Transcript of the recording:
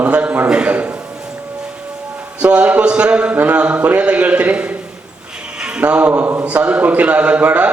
ಮನದಟ್ಟು ಮಾಡಬೇಕಾಗುತ್ತೆ. ಸೊ ಅದಕ್ಕೋಸ್ಕರ ನಾನು ಕೊನೆಯದಾಗಿ ಹೇಳ್ತೀನಿ, ನಾವು ಸಾಧು ಕೋಕಿಲ ಆಗೋದು ಬೇಡ.